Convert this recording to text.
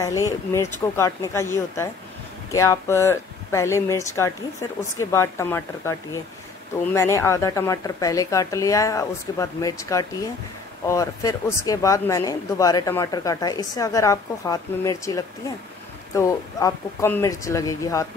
पहले मिर्च को काटने का ये होता है कि आप पहले मिर्च काटिए, फिर उसके बाद टमाटर काटिए। तो मैंने आधा टमाटर पहले काट लिया है, उसके बाद मिर्च काटी है और फिर उसके बाद मैंने दोबारा टमाटर काटा है। इससे अगर आपको हाथ में मिर्ची लगती है तो आपको कम मिर्च लगेगी हाथ में।